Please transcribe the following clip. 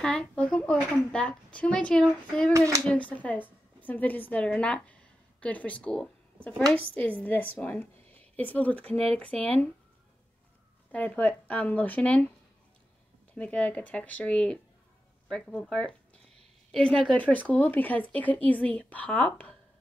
Hi, welcome or welcome back to my channel. Today we're going to be doing stuff that is some fidgets that are not good for school. So first is this one. It's filled with kinetic sand that I put lotion in to make it like a textury breakable part. It is not good for school because it could easily pop.